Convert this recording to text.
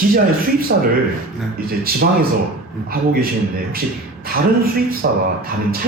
DJI 수입사를 이제 지방에서 하고 계시는데 혹시 다른 수입사와 다른